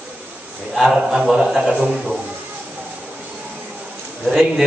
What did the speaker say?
May ara man wala nakadungdong. Ring.